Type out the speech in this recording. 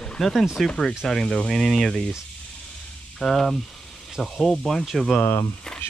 Nothing super exciting though in any of these. It's a whole bunch of